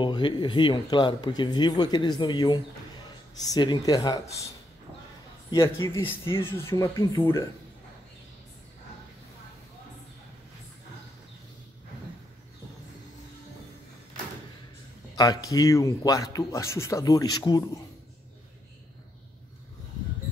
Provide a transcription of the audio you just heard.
Morriam, claro, porque vivo é que eles não iam ser enterrados. E aqui vestígios de uma pintura. Aqui um quarto assustador, escuro.